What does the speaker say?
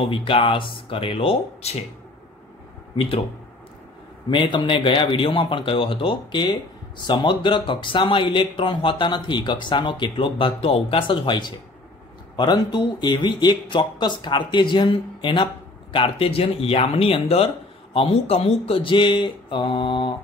વિકાસ કરેલો છે. મિત્રો, મેં તમને ગયા વિડીયોમાં પણ કહ્યો હતો કે સમગ્ર કક્ષામાં ઇલેક્ટ્રોન હોતા નથી, કક્ષાનો કેટલોક ભાગ તો અવકાશ જ હોય છે, પરંતુ એવી એક ચોક્કસ કાર્ટેશિયન, એના કાર્ટેશિયન યામની અંદર અમુક અમુક જે